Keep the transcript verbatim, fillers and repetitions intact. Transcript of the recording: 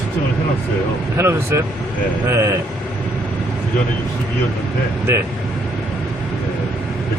측정을 해놨어요. 해놓으셨어요? 네. 네. 그 전에 육십이였는데 네. 네,